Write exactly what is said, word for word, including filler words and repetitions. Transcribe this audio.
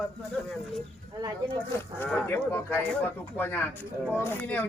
บ่เจ็บบ่ไข้บ่ทุกข์บ่ยากบ่มีแนว